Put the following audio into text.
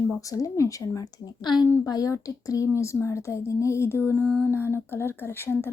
ಬಾಕ್ಸಲ್ಲಿ ಮೆನ್ಷನ್ ಮಾಡ್ತೀನಿ. And biotic cream use ಮಾಡ್ತಾ ಇದ್ದೀನಿ. ಇದೂ ನಾನು ಕಲರ್ ಕರೆಕ್ಷನ್ ಥರ.